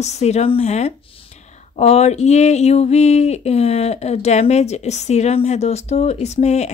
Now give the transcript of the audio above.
Serum है और ये UV damage serum है दोस्तों। इसमें।